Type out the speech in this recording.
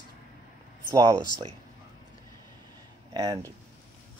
flawlessly. And